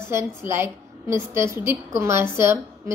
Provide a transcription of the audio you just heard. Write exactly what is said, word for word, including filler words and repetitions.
Persons like Mister Sudip Kumar sir,